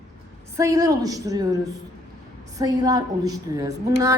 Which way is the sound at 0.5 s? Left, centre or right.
Centre.